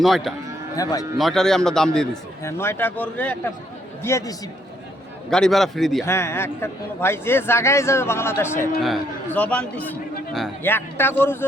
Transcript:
নয়টা। হ্যাঁ ভাই। নয়টারে আমরা দাম দিয়ে দিছি। হ্যাঁ, নয়টা গরুরে একটা দিয়ে দিছি। গাড়ি ভাড়া ফ্রি দিয়া। হ্যাঁ, একটা কোনো ভাই যে জায়গায় যাবে বাংলাদেশে, জবান দিছি। একটা গরু।